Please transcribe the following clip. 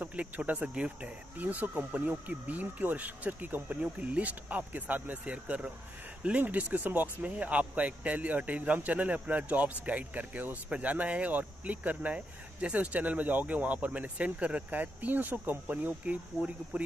सबके लिए एक छोटा सा गिफ्ट है। 300 कंपनियों की बीम की और स्ट्रक्चर की कंपनियों की लिस्ट आपके साथ मैं शेयर कर रहा हूँ। Link description box में है। आपका एक टेलीग्राम चैनल है अपना जॉब्स गाइड करके, उस पर जाना है और क्लिक करना है। जैसे उस चैनल में जाओगे वहाँ पर मैंने सेंड कर रखा है 300 कंपनियों की पूरी की पूरी।